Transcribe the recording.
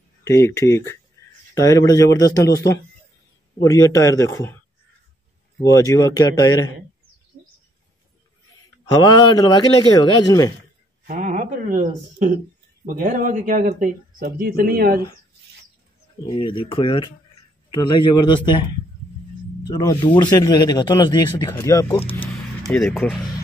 ठीक ठीक, टायर बड़े ज़बरदस्त हैं दोस्तों। और ये टायर देखो, वाह जी वाह, क्या टायर है। हवा डलवा के लेके आए हो क्या जिनमें? हाँ हाँ, पर बगैर हवा के क्या करते, सब्जी इतनी है आज। ये देखो यार, ट्राला ही ज़बरदस्त है। चलो मैं दूर से दिखाता हूँ, नज़दीक से दिखा दिया आपको। ये देखो।